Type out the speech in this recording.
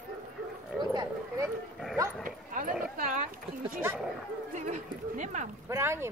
Pojďte, klid. No. Ale no tak, ježiš, ty, nemám. Bráním.